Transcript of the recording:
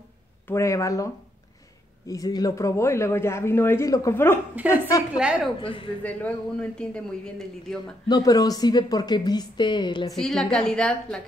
Pruébalo. Y lo probó y luego ya vino ella y lo compró. Sí, claro, pues desde luego uno entiende muy bien el idioma. No, pero sí, porque viste la Sí, la calidad.